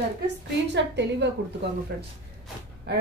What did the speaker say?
இருக்குது. ஸ்க்ரீன்ஷாட் தெளிவாக கொடுத்துக்கோங்க ஃப்ரெண்ட்ஸ்.